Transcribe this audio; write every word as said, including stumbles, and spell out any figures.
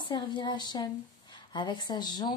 Servir Hachem avec sa gentillesse.